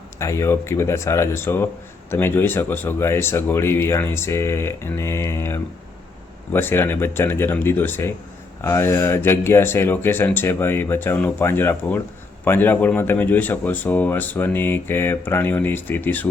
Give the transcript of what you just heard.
I hope કે બધા સારા જશો. તમે જોઈ શકો છો ગાઈસ, ઘોડી વિયાણી છે અને વસેરાને બચ્ચાને જન્મ દીધો છે. આ જગ્યા છે, લોકેશન છે ભાઈ ભચાઉનું પાંજરાપોળ. પાંજરાપોળમાં તમે જોઈ શકો છો અશ્વની કે પ્રાણીઓની સ્થિતિ શું.